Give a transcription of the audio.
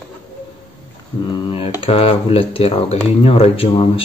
ከሁለት ቴራው ጋር ይሄኛው ረጅም ዓመት።